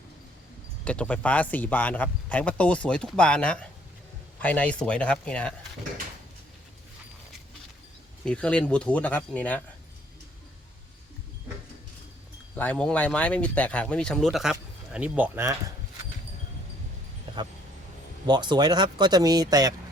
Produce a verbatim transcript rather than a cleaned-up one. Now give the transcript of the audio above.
กระจกไฟฟ้า สี่ บานนะครับ แผงประตูสวยทุกบานนะฮะ ภายในสวยนะครับนี่นะฮะ มีเครื่องเล่นบลูทูธนะครับนี่นะ ลายมงลายไม้ไม่มีแตกหักไม่มีชำรุดนะครับ อันนี้เบาะนะฮะ นะครับ เบาะสวยนะครับ ก็จะมีแตก